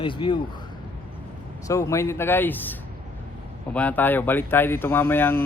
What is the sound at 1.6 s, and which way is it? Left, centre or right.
A man's voice, centre.